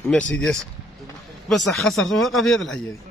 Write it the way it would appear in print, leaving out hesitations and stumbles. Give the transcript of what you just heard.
مرسيدس، بصح خسرتوها في هذا الحي هذه.